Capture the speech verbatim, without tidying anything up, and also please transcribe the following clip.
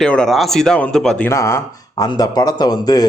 ராசி தான் வந்து பார்த்தீங்கன்னா அந்த படத்தை வந்து.